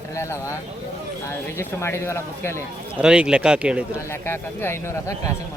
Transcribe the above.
ಅಲ್ಲವ ರಿಜಿಸ್ಟರ್ ಮಾಡಿದ್ವಲ್ಲ ಬುಕ್ಕಲ್ಲಿ. ಅದ್ರ ಈಗ ಲೆಕ್ಕ ಕೇಳಿದ್ರು. ಲೆಕ್ಕ ಹಾಕೋದ್ಗೆ 500 ಹಸ ಕ್ರಾಸಿಂಗ್.